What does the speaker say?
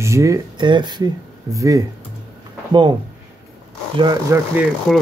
GFV. Bom, já criei,